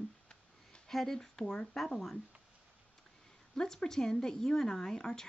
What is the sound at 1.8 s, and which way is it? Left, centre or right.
Speech, centre.